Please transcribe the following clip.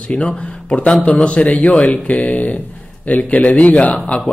¿No? Por tanto, no seré yo el que le diga a